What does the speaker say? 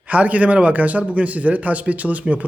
Herkese merhaba arkadaşlar. Bugün sizlere touchpad çalışmıyor.